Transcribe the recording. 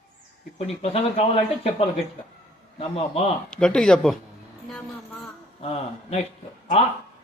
ఇప్పుడు నీకు ప్రసాదం కావాలంటే చెప్పాలి గట్టిగా. నమ్మమ్మా. గట్టిగా చెప్పు. నమమ. నెక్స్ట్ ఆ.